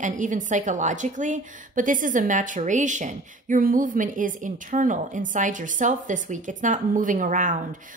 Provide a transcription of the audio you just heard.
and even psychologically, but this is a maturation. Your movement is internal inside yourself this week. It's not moving around.